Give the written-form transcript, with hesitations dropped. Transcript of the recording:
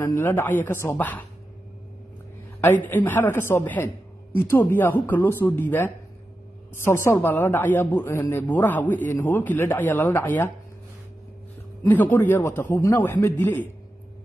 La dhacaya ka soo baxa, ay Maxamed ka soo baxeen. Etoobiya hubka loo soo dhiibaa, solsol baa lala dhacayaa, buuraha hubabkii lala dhacaya lala dhacayaa. Ninkan qorigeer wata hubna wax ma dile.